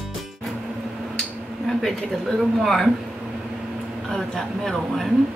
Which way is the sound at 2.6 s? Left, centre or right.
Centre.